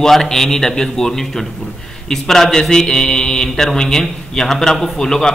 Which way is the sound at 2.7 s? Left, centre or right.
Centre.